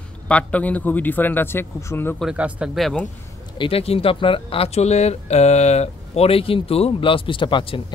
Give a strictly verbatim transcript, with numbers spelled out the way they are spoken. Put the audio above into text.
পাটটাও কিন্তু খুবই ডিফারেন্ট আছে, খুব সুন্দর করে কাজ থাকবে এবং এটা কিন্তু আপনার আঁচলের পরেই কিন্তু ব্লাউজ পিসটা পাচ্ছেন।